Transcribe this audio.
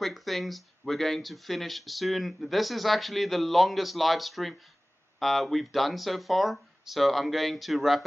Quick things. We're going to finish soon. This is actually the longest live stream we've done so far. So I'm going to wrap